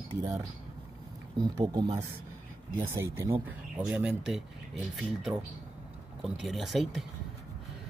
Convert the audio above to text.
Tirar un poco más de aceite, ¿no? Obviamente el filtro contiene aceite.